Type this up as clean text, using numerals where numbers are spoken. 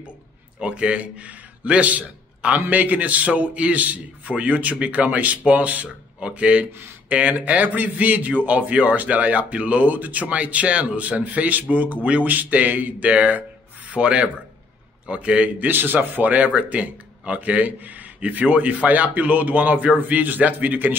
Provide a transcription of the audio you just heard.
Okay? Listen, I'm making it so easy for you to become a sponsor, okay? And every video of yours that I upload to my channels and Facebook will stay there forever, okay? This is a forever thing, okay? If I upload one of your videos, that video can